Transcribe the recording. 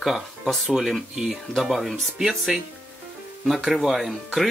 Посолим и добавим специй. Накрываем крышкой.